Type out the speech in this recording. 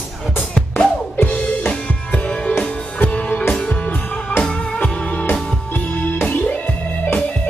(no speech)